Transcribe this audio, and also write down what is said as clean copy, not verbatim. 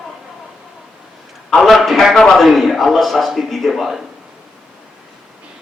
আল্লাহর ঠেকা বাঁধেনি, আল্লাহ শাস্তি দিতে পারেন।